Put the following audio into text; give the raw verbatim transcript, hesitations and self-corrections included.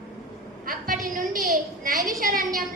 అప్పటి నుండి నైమిషారణ్యం.